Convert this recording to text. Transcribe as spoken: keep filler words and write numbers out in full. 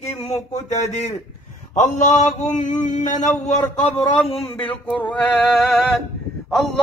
مقتدر. اللهم نور قبرهم بالقرآن.